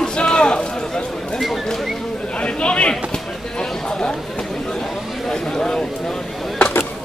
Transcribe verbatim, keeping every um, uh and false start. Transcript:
¡Dale, Tommy!